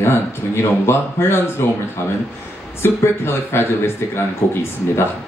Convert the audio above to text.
대한 경이로움과 혼란스러움을 담은 Supercalifragilistic라는 곡이 있습니다.